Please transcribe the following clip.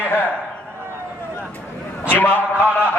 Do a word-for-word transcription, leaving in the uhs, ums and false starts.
हैं। जिमा अखाड़ा।